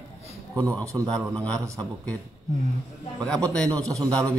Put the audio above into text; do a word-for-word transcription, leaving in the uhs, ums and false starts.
Kuno ang sundalo nangara sa bukid. Mm. Pag abot na noon sa sundalo.